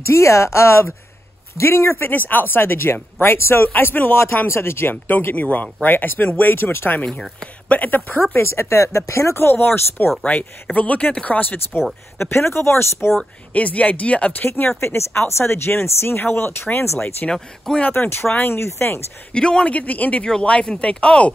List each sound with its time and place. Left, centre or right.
0.0 s speech: left
7.6 s speech: left
8.4 s speech: left
10.2 s speech: left
12.2 s speech: left
13.5 s speech: left
14.8 s speech: left
17.3 s speech: centre
18.3 s speech: left
19.3 s speech: centre